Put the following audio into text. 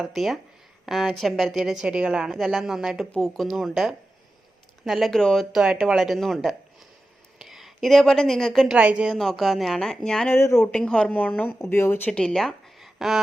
വളർത്തിയ ചെമ്പരത്തിയുടെ ചെടികളാണ്. ഇതെല്ലാം നന്നായിട്ട് പൂക്കുന്നുമുണ്ട്, നല്ല ഗ്രോത്തുമായിട്ട് വളരുന്നുമുണ്ട്. ഇതേപോലെ നിങ്ങൾക്കും ട്രൈ ചെയ്ത് നോക്കാവുന്നതാണ്. ഞാനൊരു റൂട്ടിംഗ് ഹോർമോണും ഉപയോഗിച്ചിട്ടില്ല.